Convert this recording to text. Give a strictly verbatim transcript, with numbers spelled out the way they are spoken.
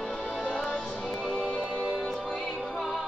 The tears we cry.